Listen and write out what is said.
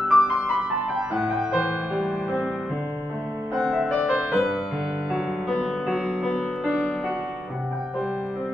(no speech)